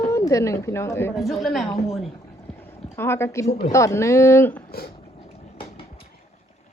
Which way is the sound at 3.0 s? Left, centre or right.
Centre.